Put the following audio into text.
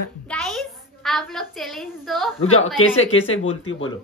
Guys आप लोग challenge दो। रुक जाओ, कैसे कैसे बोलती हो बोलो।